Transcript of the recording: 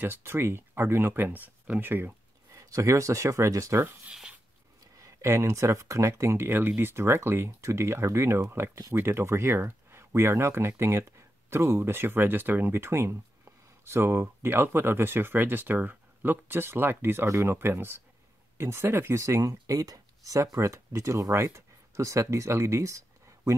Just 3 Arduino pins. Let me show you. So here's the shift register. And instead of connecting the LEDs directly to the Arduino like we did over here, we are now connecting it through the shift register in between. So the output of the shift register looked just like these Arduino pins. Instead of using 8 separate digital write to set these LEDs, we